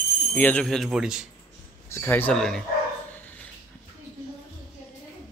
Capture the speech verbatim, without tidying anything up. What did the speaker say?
ପିଆଜ ଫିଆଜ ପଡ଼ିଛି, ସେ ଖାଇସାରିଲେଣି।